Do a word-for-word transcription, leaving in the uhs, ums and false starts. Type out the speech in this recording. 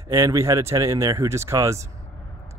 And we had a tenant in there who just caused